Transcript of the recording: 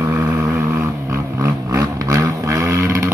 (no speech)